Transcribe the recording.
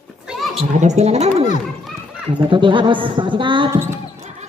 Another steal na naman. Number 20 Ramos, pass it up.